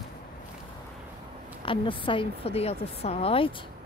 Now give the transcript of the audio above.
And the same for the other side.